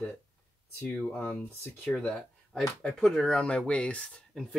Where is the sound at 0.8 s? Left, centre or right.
Centre.